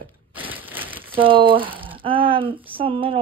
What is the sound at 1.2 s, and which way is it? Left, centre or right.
Speech, centre.